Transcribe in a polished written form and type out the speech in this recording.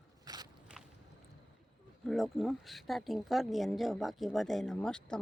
બ્લોકનું starting કરી દઈએ. અને જો બાકી બધાને મસ્ત.